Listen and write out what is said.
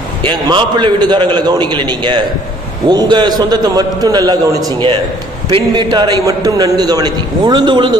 என் மாப்பிள்ளை வீட்டுக்காரங்களை கவனிக்கல, நீங்க உங்க சொந்தத்தை மட்டும் நல்லா கவனிச்சீங்க, பெண் வீட்டாரை மட்டும் நன்கு கவனித்தி உளுந்து உளுந்து.